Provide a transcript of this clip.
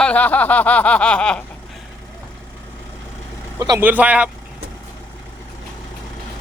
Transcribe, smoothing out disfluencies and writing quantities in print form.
ไม่ต้องบืนไฟครับ